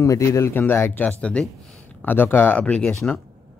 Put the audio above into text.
Material కింద act చేస్తుంది. అదొక అప్లికేషను.